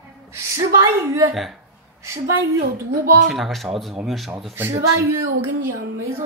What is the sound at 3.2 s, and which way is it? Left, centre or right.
Speech, centre.